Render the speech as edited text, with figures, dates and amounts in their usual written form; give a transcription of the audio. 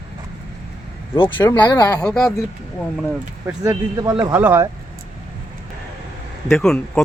রোগ সেরকম লাগে না, হালকা মানে পেস্টিসাইড দিতে পারলে ভালো হয়। দেখুন।